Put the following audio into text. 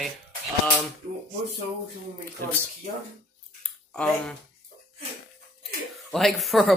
What's the Like for a